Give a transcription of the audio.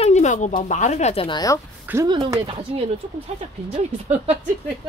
사장님하고 막 말을 하잖아요. 그러면은 왜 나중에는 조금 살짝 빈정이 상하지.